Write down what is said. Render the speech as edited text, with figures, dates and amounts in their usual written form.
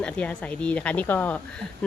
อัธยาศัยดีนะคะ นี่ก็